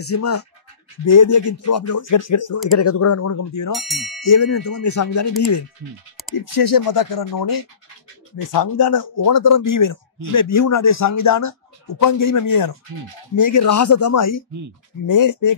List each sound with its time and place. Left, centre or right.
0.0 s speech: left
2.8 s speech: left
3.7 s ding: centre
4.2 s speech: left
6.3 s speech: left